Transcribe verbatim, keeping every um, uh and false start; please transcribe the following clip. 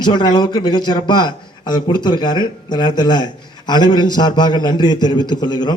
சொல்கிற அளவுக்கு மிகச்சிறப்பாக அதை கொடுத்துருக்காரு. இந்த நேரத்தில் அனைவரின் சார்பாக நன்றியை தெரிவித்துக் கொள்கிறோம்.